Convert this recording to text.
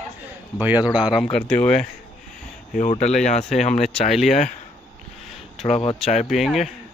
भैया थोड़ा आराम करते हुए। ये होटल है, यहाँ से हमने चाय लिया है, थोड़ा बहुत चाय पियेंगे।